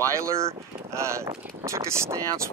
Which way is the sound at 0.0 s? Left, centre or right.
Right.